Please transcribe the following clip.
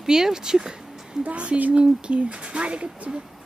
Перчик синенький. Марик, это тебе.